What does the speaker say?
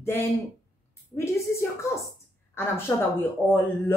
Then reduces your cost. And I'm sure that we all